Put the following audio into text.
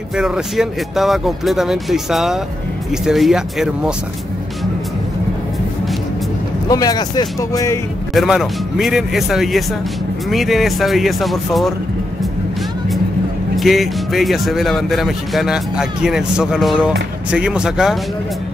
Pero recién estaba completamente izada y se veía hermosa. No me hagas esto, güey. Hermano, miren esa belleza. Miren esa belleza, por favor. Qué bella se ve la bandera mexicana aquí en el Zócalo, bro. Seguimos acá.